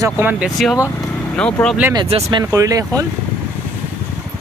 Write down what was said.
অকণমান বেছি হ'ব, ন' প্ৰব্লেম, এডজাষ্টমেণ্ট কৰিলেই হ'ল।